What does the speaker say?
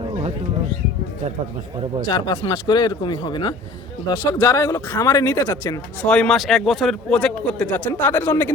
হয়তো 4-5 মাস পরে বয়স। 4-5 মাস করে এরকমই হবে না। দর্শক, যারা এগুলো খামারে নিতে চাচ্ছেন, 6 মাস 1 বছরের প্রজেক্ট করতে চাচ্ছেন, তাদের জন্য কিন্তু।